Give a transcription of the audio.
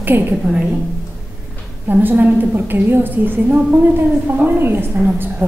Qué hay que ponerlo? No solamente porque Dios dice, no, pónete el pañuelo y ya está, no, es.